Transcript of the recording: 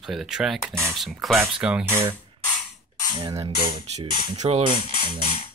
Play the track, and I have some claps going here, and then go over to the controller, and then